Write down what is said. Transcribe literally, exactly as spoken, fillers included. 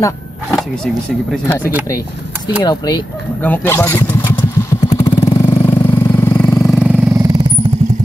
Na. Sige, sige, sige pre, sige. Sige pre. Sige raw pre. Gamok ya bagi pre.